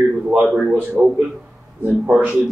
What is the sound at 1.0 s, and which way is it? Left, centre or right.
Speech, centre.